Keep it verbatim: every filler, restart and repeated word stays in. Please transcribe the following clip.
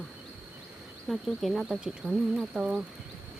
Nó chú chỉ nó tao chỉ thuận nó tao.